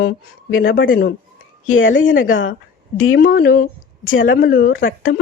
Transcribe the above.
వినబడెను. ఏలయనగా దీమోను జలములు రక్తము.